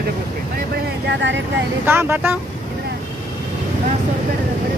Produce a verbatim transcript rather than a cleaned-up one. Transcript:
बड़े बड़े हैं, ज्यादा रेट का है। कहाँ बताओ? पाँच सौ रुपये।